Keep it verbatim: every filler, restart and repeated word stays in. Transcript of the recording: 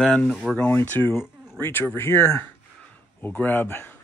Then we're going to reach over here. We'll grab